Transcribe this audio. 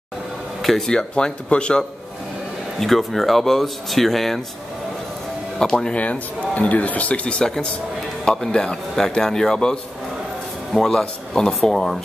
Okay, so you got plank to push up. You go from your elbows to your hands, up on your hands, and you do this for 60 seconds, up and down, back down to your elbows, more or less on the forearms.